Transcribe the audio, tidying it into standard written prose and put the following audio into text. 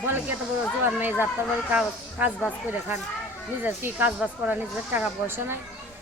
বলে কি এত বড় জোয়ান মেয়ে যাত্রা বাড়ি কাজ বাজ করে খান, নিজের কি কাজ বাজ করা, নিজের টাকা পয়সা নাই।